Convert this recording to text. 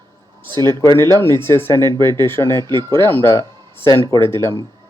Select করে নিলাম। নিচে সেন্ড ইনভাইটেশনে ক্লিক করে আমরা সেন্ড করে দিলাম।